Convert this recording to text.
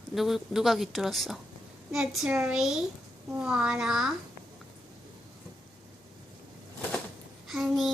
누가 깃들었어? Natalie, Moana, Honey.